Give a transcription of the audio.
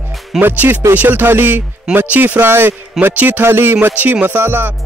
मच्छी स्पेशल थाली, मच्छी फ्राय, मच्छी थाली, मच्छी मसाला।